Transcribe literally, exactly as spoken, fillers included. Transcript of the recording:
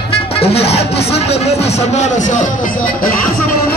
اللي يحب سيدنا النبي صلى الله عليه وسلم. العظمة.